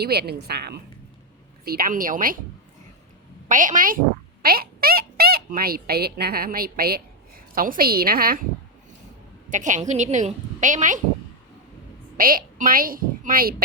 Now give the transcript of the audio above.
Weight 13สีดำเหนียวไหม เป๊ะไหมเป๊ะเป๊ะเป๊ะไม่เป๊ะนะคะ ไม่เป๊ะ24นะคะ จะแข็งขึ้นนิดนึง เป๊ะไหม เป๊ะไหมไม่เป๊ะ